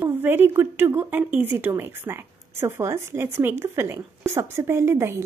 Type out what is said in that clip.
A very good to go and easy to make snack. So first let's make the filling. सबसे पहले दही।